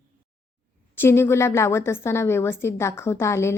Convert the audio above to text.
चिनी गुलाब लावत असताना व्यवस्थित दाखवता आले.